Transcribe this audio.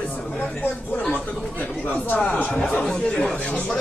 ですよね。こういうの全く持ってないから、僕はチャンピオンしか持ってない。